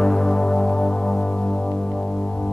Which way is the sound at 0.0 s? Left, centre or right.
Centre.